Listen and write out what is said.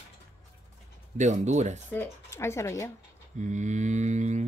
De Honduras. Sí. Ahí se lo llevo.